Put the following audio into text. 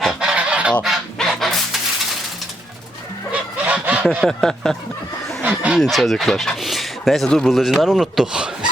Al. Yiyin çocuklar. Neyse dur, bıldırcınları unuttuk.